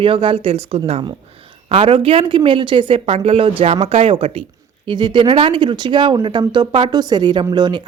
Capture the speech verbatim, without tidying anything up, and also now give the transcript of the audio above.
ఉపయోగాలు తెలుసుకుందాము. ఆరోగ్యానికి మేలు చేసే పండ్లలో జామకాయ ఒకటి. ఇది తినడానికి రుచిగా ఉండటంతో పాటు శరీరంలోని